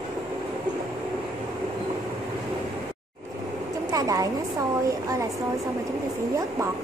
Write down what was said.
Chúng ta đợi nó sôi ơi là sôi xong rồi chúng ta sẽ vớt bọt.